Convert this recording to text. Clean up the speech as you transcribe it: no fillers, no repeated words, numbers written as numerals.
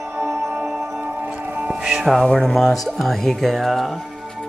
श्रावण मास आ ही गया।